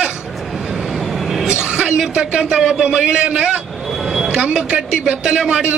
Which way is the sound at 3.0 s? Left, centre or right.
Right.